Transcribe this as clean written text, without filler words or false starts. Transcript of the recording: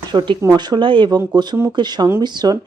সঠিক মশলা এবং কচুমুখের সংমিশ্রণ।